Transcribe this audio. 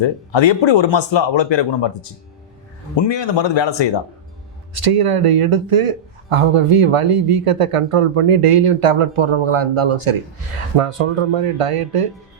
அது எப்படி ஒரு மாசத்துல அவ்வளோ பேரை குணப்படுத்துச்சு? உண்மையாக இந்த மருந்து வேலை செய்யுதா? ஸ்டீராய்டு எடுத்து அவங்க வலி வீக்கத்தை கண்ட்ரோல் பண்ணி டெய்லியும் டேப்லெட் போடுறவங்களா இருந்தாலும் சரி, நான் சொல்கிற மாதிரி டயட்டு.